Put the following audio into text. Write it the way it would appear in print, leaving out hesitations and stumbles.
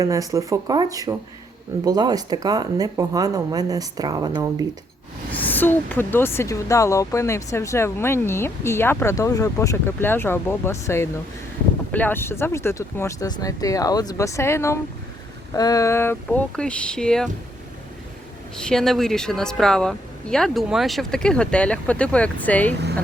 Принесли фокаччу. Була ось така непогана у мене страва на обід. Суп досить вдало опинився вже в мені, і я продовжую пошуки пляжу або басейну. Пляж завжди тут можна знайти, а от з басейном поки ще не вирішена справа. Я думаю, що в таких готелях, по типу як цей,